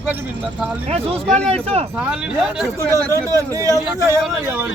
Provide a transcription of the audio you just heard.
చూసుకోండి.